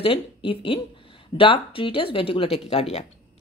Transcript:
If in doubt, treat as ventricular tachycardia.